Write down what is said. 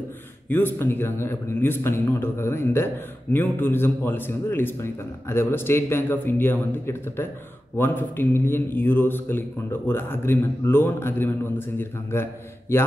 Use பண்ணிக்கிறாங்க அப்படின்னு use பண்ணிக்கணுன்றதுக்காக தான் இந்த new tourism policy வந்து ரிலீஸ் பண்ணியிருக்காங்க. அதே போல் state bank of India வந்து கிட்டத்தட்ட 150 மில்லியன் யூரோஸ்களை கொண்ட ஒரு agreement, loan agreement வந்து செஞ்சுருக்காங்க.